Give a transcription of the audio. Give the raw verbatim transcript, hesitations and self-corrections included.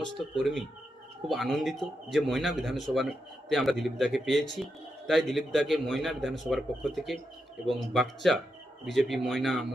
সমস্ত কর্মী খুব আনন্দিত যে ময়না বিধানসভাতে আমরা দিলীপ দাকে পেয়েছি। তাই দিলীপ দাকে ময়না বিধানসভার পক্ষ থেকে এবং বাকচা বিজেপি ময়না।